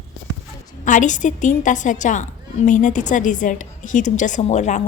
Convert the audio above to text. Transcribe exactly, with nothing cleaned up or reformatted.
अडीच ते तीन तासाच्या मेहनतीचा रिझल्ट ही तुमच्यासमोर रांगोळी.